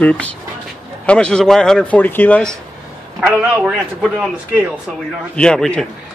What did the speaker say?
Oops. How much does it weigh? 140 kilos? I don't know. We're going to have to put it on the scale so we don't have to. Yeah, we can.